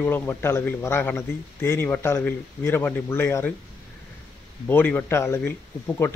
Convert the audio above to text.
வட்ட அளவில் வராகநதி, தேனி வட்ட அளவில் வீரபாண்டி முல்லையாறு, போடி வட்ட அளவில் உப்புக்கோட்டை.